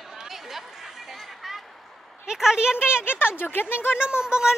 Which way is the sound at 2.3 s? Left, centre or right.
Right.